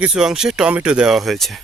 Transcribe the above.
কিছু অংশে টমেটো দেওয়া হয়েছে।